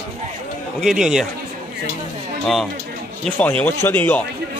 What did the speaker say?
我给你定金。啊，你放心，我确定要。